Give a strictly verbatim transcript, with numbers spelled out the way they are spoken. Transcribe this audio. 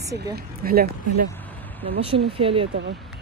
Себе. Гля, гля. На машину фиолетово.